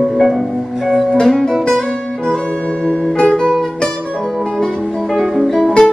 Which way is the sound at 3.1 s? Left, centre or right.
Left.